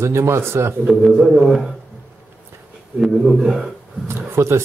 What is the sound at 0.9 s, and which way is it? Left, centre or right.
Speech, centre.